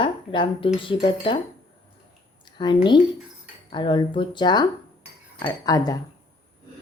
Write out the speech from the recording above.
রামতুলসী পাতা, হানি আর অল্প চা আর আদা।